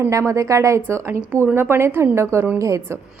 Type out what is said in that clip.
भांड्यामध्ये काढायचं आणि पूर्णपणे थंड करून घ्यायचं.